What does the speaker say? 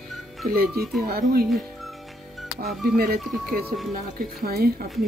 कलेजी तैयार हुई है। आप भी मेरे तरीके से बना के खाएं, अपनी।